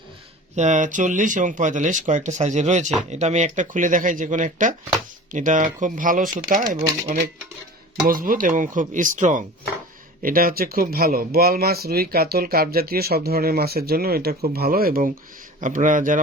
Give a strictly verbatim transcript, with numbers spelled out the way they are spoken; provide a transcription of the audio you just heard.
চল্লিশ এবং পঁয়তাল্লিশ কয়েকটা সাইজের রয়েছে। এটা আমি একটা খুলে দেখাই, যে কোনো একটা। এটা খুব ভালো সুতা এবং অনেক মজবুত এবং খুব স্ট্রং। এটা হচ্ছে খুব ভালো। বোয়াল মাছ, রুই, কাতল, কার্প জাতীয় সব ধরনের মাছের জন্য এটা খুব ভালো। এবং আপনারা যারা